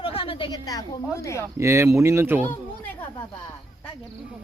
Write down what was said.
가면 되겠다. 그 문에. 예, 문 있는 쪽으로. 그 문에 가봐봐. 딱 예쁜 거.